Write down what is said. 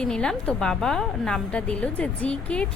নিলাম। তো বাবা নামটা দিল যে GK।